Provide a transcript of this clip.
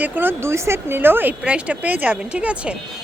যে কোনো দুই সেট নিলেও এই প্রাইসটা পেয়ে যাবেন, ঠিক আছে?